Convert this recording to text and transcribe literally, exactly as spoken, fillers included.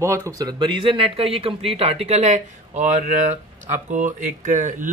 बहुत खूबसूरत बरीज़े नेट का ये कंप्लीट आर्टिकल है और आपको एक।